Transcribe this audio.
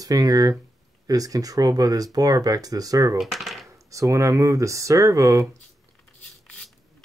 Finger is controlled by this bar back to the servo. So when I move the servo,